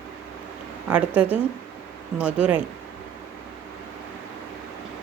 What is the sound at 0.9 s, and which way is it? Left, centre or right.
Speech, centre.